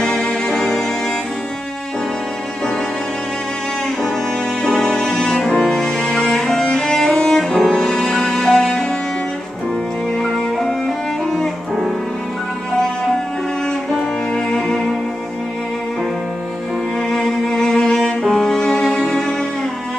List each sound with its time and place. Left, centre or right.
0.0 s music: centre
4.6 s music: centre
7.1 s cello: left
7.3 s music: centre
10.1 s music: centre
13.9 s music: centre
17.1 s cello: centre